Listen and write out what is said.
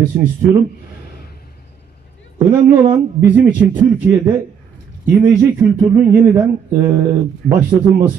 İstiyorum. Önemli olan bizim için Türkiye'de İmece kültürünün yeniden başlatılması.